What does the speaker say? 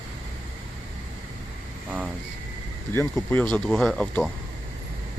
Клієнт купує вже друге авто.